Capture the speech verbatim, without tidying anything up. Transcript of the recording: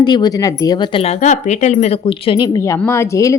వదిన దేవతలాగా పీటల మీద కూర్చొని మీ అమ్మ జైలు.